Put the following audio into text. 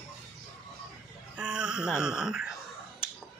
Nana.